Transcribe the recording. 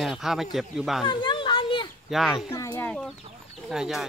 พามาเก็บอยู่บ้านยาย นายาย นายาย